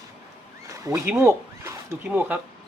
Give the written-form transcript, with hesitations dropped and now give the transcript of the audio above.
โอ้ยขี้มูก ดูขี้มูกครับ